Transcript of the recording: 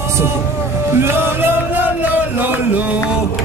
לא, לא, לא, לא, לא, לא.